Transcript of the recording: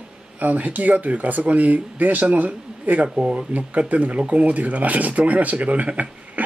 壁画というか、あそこに電車の絵がこう乗っかってるのがロコモーティブだなってちょっと思いましたけどね。